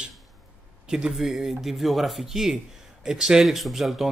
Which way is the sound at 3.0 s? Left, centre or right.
Centre.